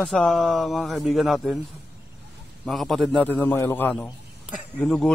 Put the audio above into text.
Sa mga kaibigan natin, mga kapatid natin ng mga Ilocano, ginugulo.